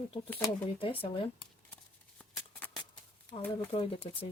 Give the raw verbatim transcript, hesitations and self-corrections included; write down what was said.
Тут усього боїтесь, але, але ви пройдете цей.